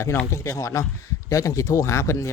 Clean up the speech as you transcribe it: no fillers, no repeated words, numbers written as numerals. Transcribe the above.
พี่น้องจังสิไปฮอดเนาะเดี๋ยวจังสิโทรหาเพิ่น